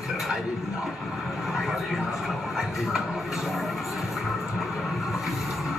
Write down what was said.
I didn't know. I didn't know. I'm sorry.